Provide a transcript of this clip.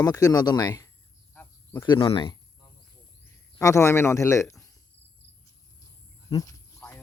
เมื่อคืนนอนตรงไหน เมื่อคืนนอนไหน เอ้าทำไมไม่นอนเทเลอร์